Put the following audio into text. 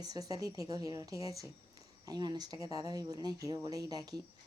Specially থেকো hero, ঠিক আছে? আমি মানুষটাকে দাদাভাই বলি না, হিরো বলেই ডাকি।